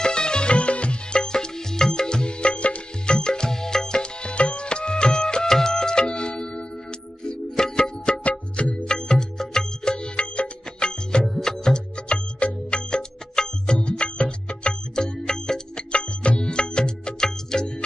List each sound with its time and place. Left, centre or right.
0.0 s music: left
0.6 s music: left
1.1 s music: left
2.2 s music: left
3.1 s music: left
4.0 s music: left
8.3 s music: left
8.8 s music: left
12.1 s music: left; by 15.8 s centre
15.9 s music: left